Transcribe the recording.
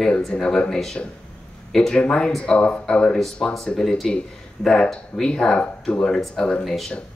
In our nation. It reminds of our responsibility that we have towards our nation.